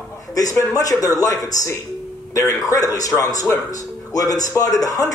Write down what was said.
They spend much of their life at sea. They're incredibly strong swimmers who have been spotted hundreds.